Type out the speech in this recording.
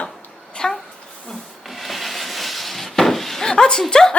상? 응. 아, 진짜?